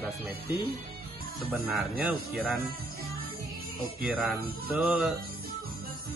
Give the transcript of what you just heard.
Meti. Sebenarnya ukiran to.